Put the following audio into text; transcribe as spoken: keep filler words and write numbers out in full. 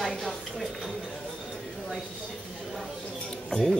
Oh.